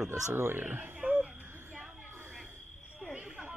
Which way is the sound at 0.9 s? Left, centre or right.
Right.